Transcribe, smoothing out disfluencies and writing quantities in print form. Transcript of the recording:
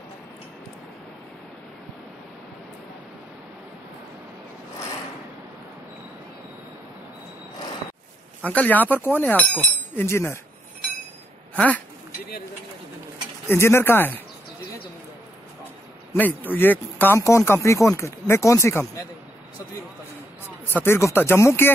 Uncle यहाँ पर कौन है आपको इंजीनियर? हैं? इंजीनियर कहाँ है? नहीं तो ये काम कौन, कंपनी कौन कर, नहीं कौन सी कंपनी? सतवीर गुप्ता जम्मू की है।